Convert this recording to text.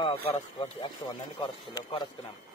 करस यस्तो भन्दा नि करस फुल हो, करसको नाम।